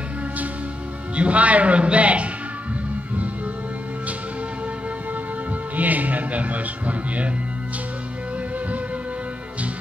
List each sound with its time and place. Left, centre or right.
1.1 s speech: right
5.8 s music: right